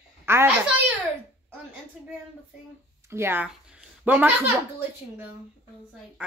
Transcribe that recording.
I saw your on Instagram the thing. Yeah. But my glitching though. I was like.